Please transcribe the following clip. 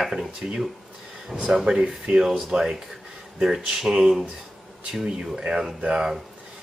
Happening to you. Somebody feels like they're chained to you, and